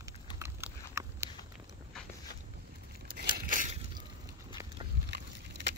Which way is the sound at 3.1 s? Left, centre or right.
Right.